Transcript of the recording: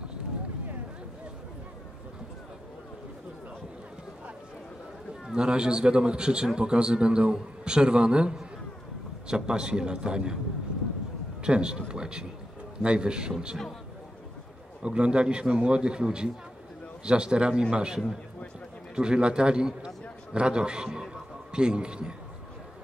Na razie z wiadomych przyczyn pokazy będą przerwane. Za pasję latania często płaci najwyższą cenę. Oglądaliśmy młodych ludzi za sterami maszyn, którzy latali radośnie, pięknie.